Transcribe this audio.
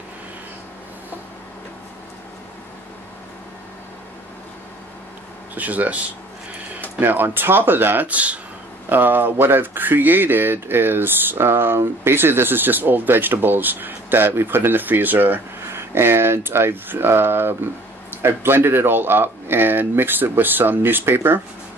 Such as this. Now on top of that, what I've created is basically this is just old vegetables that we put in the freezer, and I've blended it all up and mixed it with some newspaper.